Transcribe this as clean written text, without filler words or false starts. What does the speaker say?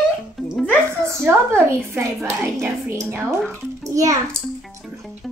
This is strawberry flavor, I definitely know. Yeah.